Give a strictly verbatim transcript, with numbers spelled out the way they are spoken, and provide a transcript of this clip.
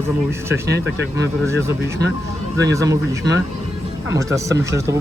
Zamówić wcześniej, tak jak my w razie zrobiliśmy. Tutaj nie zamówiliśmy. A może teraz sobie myślę, że to był